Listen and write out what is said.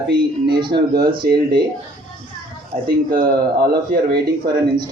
Happy National Girls Child Day. I think all of you are waiting for an